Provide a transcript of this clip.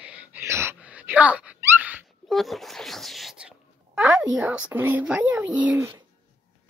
No, no, no. Adiós, que les vaya bien.